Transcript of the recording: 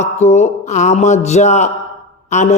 ఆమజ అనే.